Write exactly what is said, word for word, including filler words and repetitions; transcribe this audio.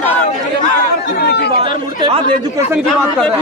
आप एजुकेशन की बात कर रहे हैं।